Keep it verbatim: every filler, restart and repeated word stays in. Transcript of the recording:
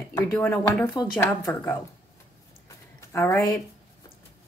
You're doing a wonderful job, Virgo. All right.